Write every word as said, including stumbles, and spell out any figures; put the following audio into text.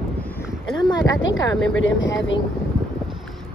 And I'm like, I think I remember them having